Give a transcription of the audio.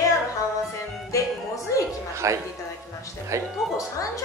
JR 阪和線で百舌駅まで行っていただきまして、徒歩30